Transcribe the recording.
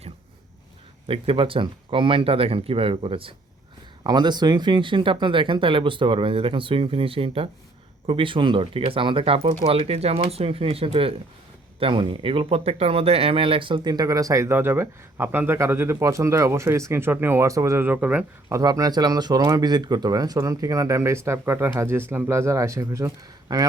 দেখতে পাচ্ছেন কম্বাইনটা দেখেন কীভাবে করেছে। আমাদের সুইং ফিনিশিংটা আপনি দেখেন তাহলে বুঝতে পারবেন যে দেখেন সুইং ফিনিশিংটা খুবই সুন্দর, ঠিক আছে। আমাদের কাপড় কোয়ালিটি যেমন সুইং ফিনিশিংটা তেমনই। এগুলো প্রত্যেকটার মধ্যে M, L, XL তিনটা করে সাইজ দেওয়া যাবে। আপনাদের কারো যদি পছন্দ হয় অবশ্যই স্ক্রিনশট নিয়ে হোয়াটসঅ্যাপে যোগাযোগ করবেন, অথবা আপনারা চাইলে আমাদের শোরুমে ভিজিট করতে পারেন। শোরুম ঠিকানা ডেমরা স্টাফ কোয়ার্টার, হাজি ইসলাম প্লাজার আয়শা ফ্যাশন। আমি।